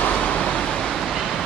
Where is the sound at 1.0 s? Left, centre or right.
Centre.